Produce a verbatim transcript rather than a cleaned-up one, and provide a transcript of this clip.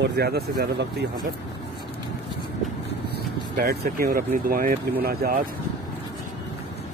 और ज़्यादा से ज़्यादा वक्त यहाँ पर बैठ सकें और अपनी दुआएं, अपनी मुनाजात।